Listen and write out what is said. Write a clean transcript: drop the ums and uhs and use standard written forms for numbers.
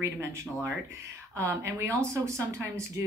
Three-dimensional art. And we also sometimes do